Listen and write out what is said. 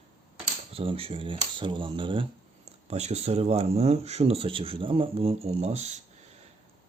Kapatalım şöyle sarı olanları. Başka sarı var mı? Şunun da saçı şurada ama bunun olmaz.